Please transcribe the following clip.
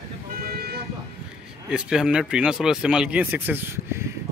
इस पर हमने ट्रीना सोलर इस्तेमाल की है 6।